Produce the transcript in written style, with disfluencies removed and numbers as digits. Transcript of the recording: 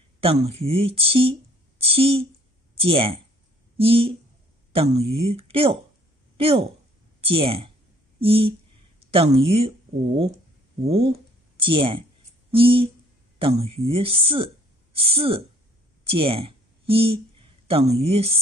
等于7，7减1等于6，6减1等于5，5减1等于4，4减1等于。